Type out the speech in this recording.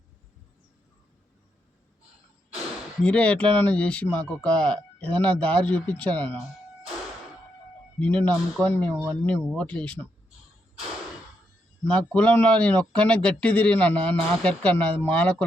మీరే ఎట్లనైనా చేసి మాకు ఒక ఏదైనా దారి చూపించాలన్న. నిన్ను నమ్ముకొని మేము అన్నీ ఓట్లు వేసినాం. నా కులంలో నేను ఒక్కనే గట్టి తిరిగినా, నాకెరక నాది మాల కులం.